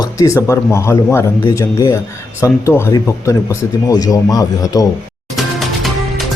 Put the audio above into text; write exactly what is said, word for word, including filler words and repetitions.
ભક્તિસભર માહોલમાં રંગેચંગે સંતો હરિભક્તોની ઉપસ્થિતિમાં ઉજવવામાં આવ્યો હતો.